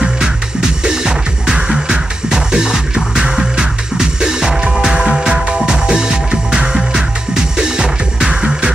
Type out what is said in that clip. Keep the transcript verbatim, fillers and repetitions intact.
(no speech)